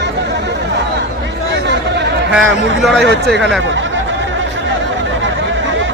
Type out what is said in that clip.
হ্যাঁ, মুরগি লড়াই হচ্ছে এখানে এখন।